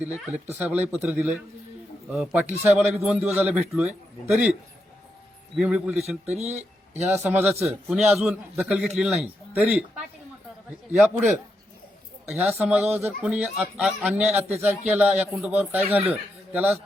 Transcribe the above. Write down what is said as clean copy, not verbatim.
दिले, कलेक्टर साहेबालाही पत्र दिलंय, पाटील साहेबाला बी 2 दिवस झाले भेटलोय, तरी बेंबळी पोलीस स्टेशन, तरी ह्या समाजाचं कुणी अजून दखल घेतलेली नाही. तरी यापुढे ह्या समाजावर जर कोणी अन्याय अत्याचार केला, या कुटुंबावर काय झालं, त्याला.